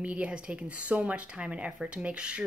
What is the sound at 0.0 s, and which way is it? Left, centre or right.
Speech, centre.